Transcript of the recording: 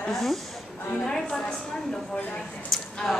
मीनार पाकिस्तान लाहौर में है।